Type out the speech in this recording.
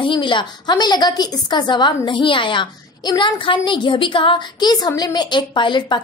नहीं मिला। हमें लगा कि इसका जवाब नहीं आया। इमरान खान ने यह भी कहा कि इस हमले में एक पायलट।